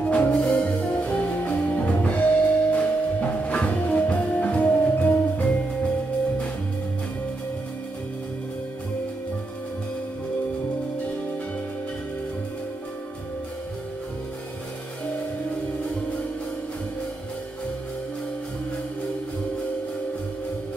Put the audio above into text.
(no speech)